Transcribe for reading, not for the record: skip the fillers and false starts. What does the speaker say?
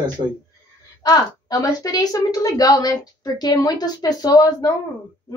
Aí? Ah, é uma experiência muito legal, né? Porque muitas pessoas não